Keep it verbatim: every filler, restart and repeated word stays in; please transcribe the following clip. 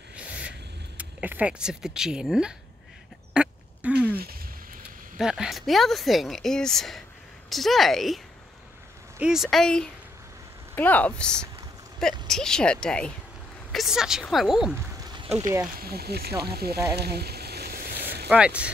Effects of the gin. But the other thing is today is a gloves but t-shirt day, 'cause it's actually quite warm. Oh dear, I think he's not happy about anything. Right.